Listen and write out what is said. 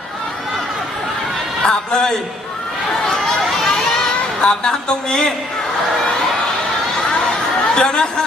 อาบเลย อาบน้ำตรงนี้ เดี๋ยวนะ